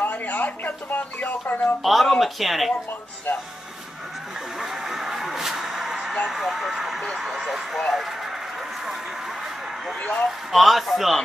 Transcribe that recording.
I've kept them on the yellow car now for Auto Mechanic. 4 months now. It's not for personal business, that's why. Awesome.